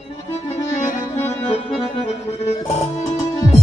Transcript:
(no speech)